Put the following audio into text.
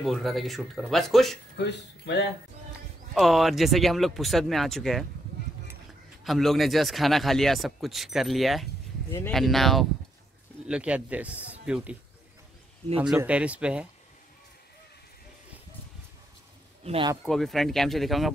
बोल रहा था कि शूट करो, बस खुश खुश मजा। और जैसे कि हम लोग पुसद में आ चुके हैं, हम लोग ने जस्ट खाना खा लिया, सब कुछ कर लिया है। And now look at this beauty. हम लोग टेरेस पे है। मैं आपको अभी फ्रंट कैम से दिखाऊंगा।